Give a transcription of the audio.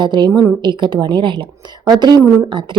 दत्तात्रय म्हणून एकत्वाने राहिला. अत्री म्हणून आत्री.